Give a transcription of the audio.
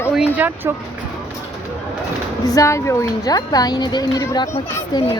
Oyuncak çok güzel bir oyuncak. Ben yine de Emir'i bırakmak istemiyorum.